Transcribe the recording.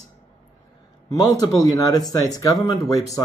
Multiple United States government websites.